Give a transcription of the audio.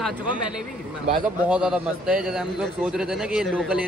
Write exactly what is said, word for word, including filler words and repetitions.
खा चुका हूँ पहले भी। भाई साहब बहुत ज़्यादा मस्त है। जैसे हम लोग सोच रहे थे ना कि लोकल।